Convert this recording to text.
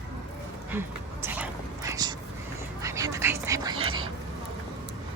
चला आम्ही आता काहीच नाही बोलणार आहे.